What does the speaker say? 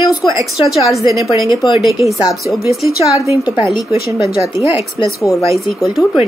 उसको extra charge देने पड़ेंगे पर डे के हिसाब से, ऑब्वियसली 4 दिन। तो पहली इक्वेशन बन जाती है x plus 4y is equal to.